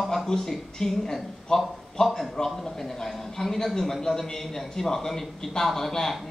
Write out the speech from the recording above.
Acoustic Punk and Pop Pop and Rock นี่มันเป็นยังไงฮะ พังนี่ก็คือเหมือนเราจะมีอย่างที่บอกก็มีกีตาร์ตอนแรก